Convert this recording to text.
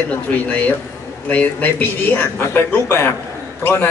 ดนตรีในปีนี้อ่ะ เต็มรูปแบบ ก็ใน